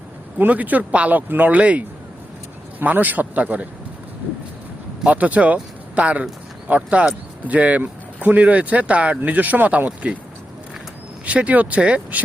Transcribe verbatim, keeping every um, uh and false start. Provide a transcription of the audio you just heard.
কোনো কিছুর পালক নড়লেই মানুষ হত্যা করে, অথচ তার অর্থাৎ যে খুনি রয়েছে তার নিজস্ব মতামত কি, সেটি হচ্ছে।